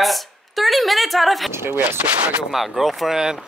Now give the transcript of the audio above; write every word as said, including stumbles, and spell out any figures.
thirty minutes out of Today we at supermarket with my girlfriend.